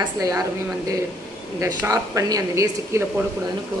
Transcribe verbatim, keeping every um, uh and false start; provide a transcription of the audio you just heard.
கிளாஸில் யாருமே வந்து இந்த ஷார்ப் பண்ணி அந்த வேஸ்ட்டு கீழே போடக்கூடாதுன்னு.